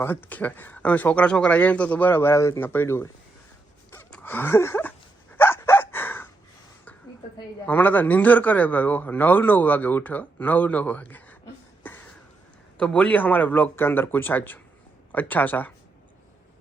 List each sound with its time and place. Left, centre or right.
0.0 s a man's voice: centre
3.9 s dog: centre
7.3 s a man's voice: centre
11.8 s a sound: centre
12.8 s a man's voice: centre